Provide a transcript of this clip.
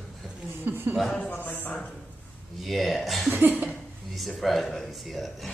What? Yeah. You'd be surprised what you see out there.